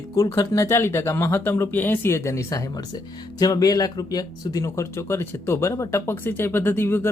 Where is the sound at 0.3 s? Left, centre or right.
Left.